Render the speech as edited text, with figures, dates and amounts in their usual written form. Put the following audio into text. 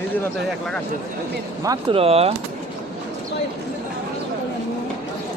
1,80,000। মাত্র?